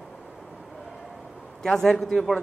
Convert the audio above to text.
क्या जहर कुत्ती में पढ़।